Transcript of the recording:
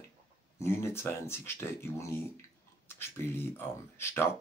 29. Juni spiele ich am Stadt.